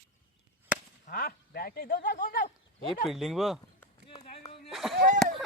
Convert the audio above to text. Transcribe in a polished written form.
हा बॅट, दोन धाव, दोन धाव. हे फिल्डिंग बघ.